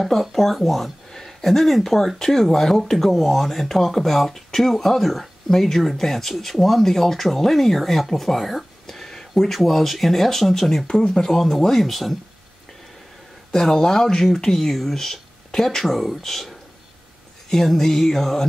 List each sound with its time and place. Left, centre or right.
0.0 s speech: centre
13.5 s speech: centre